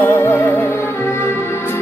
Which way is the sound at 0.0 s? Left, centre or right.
Left.